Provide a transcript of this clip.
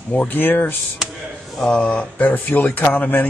More gears, better fuel economy.